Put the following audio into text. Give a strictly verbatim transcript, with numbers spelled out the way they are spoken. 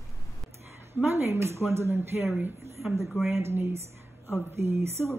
My name is Gwendolyn Perry, and I'm the grandniece of the civil